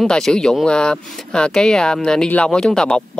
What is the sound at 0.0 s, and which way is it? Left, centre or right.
Speech, centre.